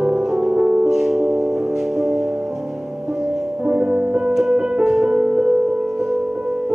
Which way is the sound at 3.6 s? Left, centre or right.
Right.